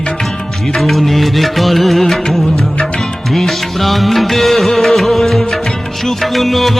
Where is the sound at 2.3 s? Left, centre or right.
Centre.